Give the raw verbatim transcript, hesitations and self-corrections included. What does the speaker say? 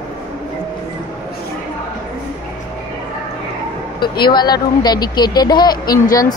तो ये वाला रूम डेडिकेटेड है इंजन।